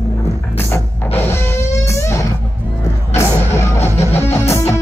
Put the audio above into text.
(no speech)